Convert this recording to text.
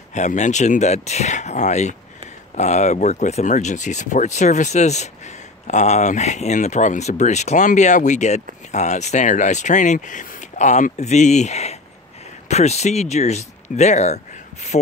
Have mentioned that I work with emergency support services in the province of British Columbia. We get standardized training. The procedures there.